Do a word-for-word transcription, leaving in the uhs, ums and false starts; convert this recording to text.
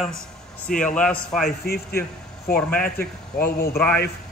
C L S five fifty, four matic, all-wheel drive.